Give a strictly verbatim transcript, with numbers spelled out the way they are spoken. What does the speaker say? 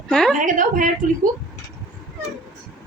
হ্যাঁ। ভাইয়াকে দাও, ভাইয়া একটু লিখুক।